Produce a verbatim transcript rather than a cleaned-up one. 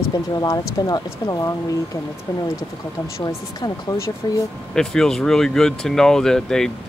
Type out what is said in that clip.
Been through a lot. It's been a, it's been a long week and it's been really difficult, I'm sure. Is this kind of closure for you? It feels really good to know that they